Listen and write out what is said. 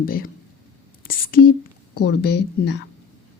Skip করবে না।